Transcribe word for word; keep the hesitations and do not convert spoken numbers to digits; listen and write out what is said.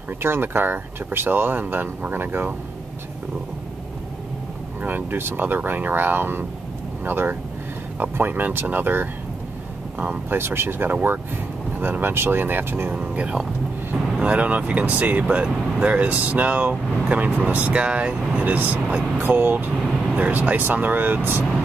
Return the car to Priscilla, and then we're gonna go to, we're gonna do some other running around, another appointment, another um, place where she's gotta work, and then eventually in the afternoon get home. And I don't know if you can see, but there is snow coming from the sky. It is like cold. There's ice on the roads.